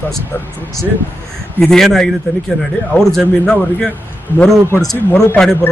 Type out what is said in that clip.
ತಹಸೀಲ್ದಾರ್ ಸೂಚಿಸಿ ಇದೇನಾಗಿದೆ ತನಿಖೆ ಮಾಡಿ ಅವ್ರ ಜಮೀನನ್ನ ಅವರಿಗೆ ಮರುಪಡಿಸಿ ಮರುಪಾಣಿ ಬರೋ.